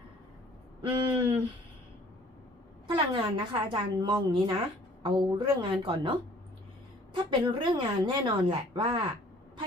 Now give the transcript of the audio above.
พลังงานนะคะ อาจารย์มองอย่างนี้นะ เอาเรื่องงานก่อนเนาะ ถ้าเป็นเรื่องงานแน่นอนแหละว่า